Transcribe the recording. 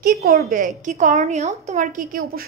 কি করবে, কি করণীয়, তোমার কি কি।